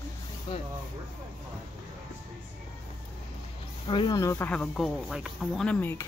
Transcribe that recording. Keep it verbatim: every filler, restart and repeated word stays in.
But I really don't know if I have a goal. Like, I wanna make